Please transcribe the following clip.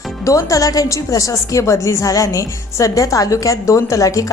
दोन तलाठ्यांची प्रशासकीय बदली झाल्याने सध्या तालुक्यात दोन तलाठी.